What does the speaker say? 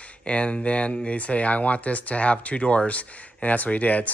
And then they say, I want this to have two doors. And that's what he did.